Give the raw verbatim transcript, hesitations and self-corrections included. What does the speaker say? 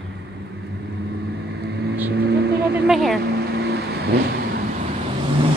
It's a good thing I did my hair.